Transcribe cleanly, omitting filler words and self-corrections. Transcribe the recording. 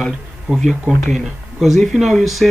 of your container. Because if you now you say